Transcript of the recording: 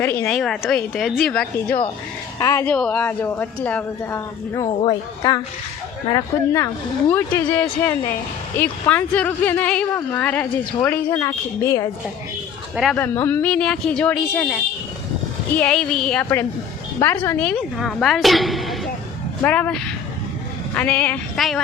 કરીને આવ્યા તોય તે હજી બાકી. જો આ જો, આ જો, આટલા બધા ન હોય કાં? મારા ખુદના બૂટ જે છે ને એ 500 રૂપિયાના આવ્યા. મારા જે જોડી છે ને આખી 2000, બરાબર. મમ્મીની આખી જોડી છે ને એ આવી આપણે 1200ની આવી ને? હા, 1200, બરાબર. અને કાંઈ.